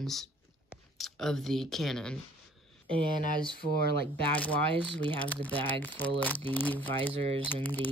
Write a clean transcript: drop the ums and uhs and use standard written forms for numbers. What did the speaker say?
Of the cannon. And as for like bag wise, we have the bag full of the visors and the